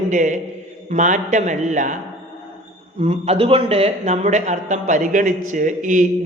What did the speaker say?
മാറ്റമല്ല. അതുകൊണ്ട് നമ്മുടെ അർത്ഥം പരിഗണിച്ച് ഈ